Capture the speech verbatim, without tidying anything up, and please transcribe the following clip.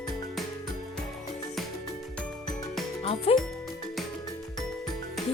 А ви?